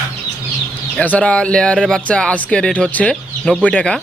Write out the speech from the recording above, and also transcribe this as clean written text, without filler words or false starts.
এছাড়া লেয়ারের বাচ্চা আজকে রেট হচ্ছে 90 টাকা।